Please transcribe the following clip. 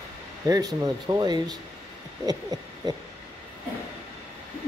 Here's some of the toys.